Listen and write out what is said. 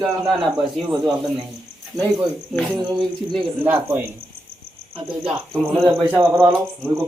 ના ના, બસ એવું બધું આપણે નહીં. નહીં, કોઈ વ્યસન ચીજ નહીં કરતા? ના, કોઈ નહીં. હા, તો જા. તો મને પૈસા વાપરવાનો હું.